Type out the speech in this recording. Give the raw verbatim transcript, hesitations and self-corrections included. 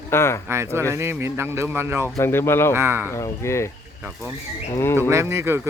อ่า ไอ้ส่วนอันนี้มีดังเดิมบ้านเรา ดังเดิมมาเรา อ่า อ่าโอเค ครับผม อืม ถูกเล่มนี่คือ